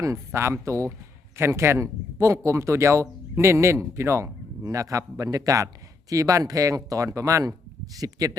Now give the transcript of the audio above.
สามตัวแคนๆ วงกลมตัวเดียวเน้นๆ พี่น้องนะครับ บรรยากาศที่บ้านแพงตอนประมาณ 17